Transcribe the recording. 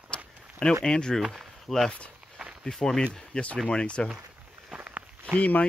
I know Andrew left before me yesterday morning, so he might